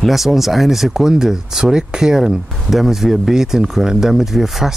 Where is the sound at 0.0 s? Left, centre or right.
Centre.